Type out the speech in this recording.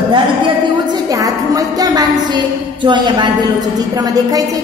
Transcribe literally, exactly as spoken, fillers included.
બધા વિદ્યાર્થીઓ છે તે હાથ રૂમાલ ક્યાં બાંધશે? જો અહીંયા બાંધેલો છે, ચિત્રમાં દેખાય છે.